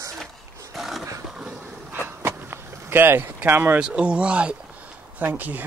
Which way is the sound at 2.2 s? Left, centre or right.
Right.